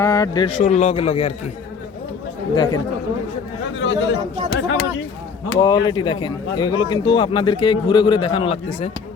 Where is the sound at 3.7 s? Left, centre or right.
Left.